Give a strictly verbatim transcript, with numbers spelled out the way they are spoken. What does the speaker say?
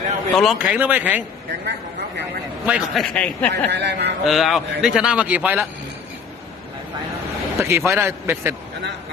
ตกลงแข็งหรือไม่แข็ง แข็งไหมของเขาแข็งไหม ไม่ค่อยแข็ง ไล่ไปไล่มา เออเอา นี่ชนะมากี่ไฟต์แล้วตะกี่ไฟต์ได้เบ็ดเสร็จ ชนะ